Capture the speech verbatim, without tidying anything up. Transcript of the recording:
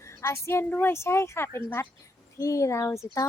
อาเซียนด้วยใช่ค่ะ เป็นวัดที่เราจะต้อง